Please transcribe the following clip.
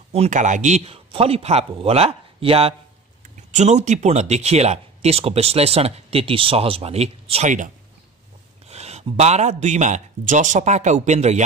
उनका लागि फलिफाप होला या चुनौतीपूर्ण देखिएला, त्यसको विश्लेषण त्यति सहज भने छैन। बारा 2मा जसपाका उपेन्द्र।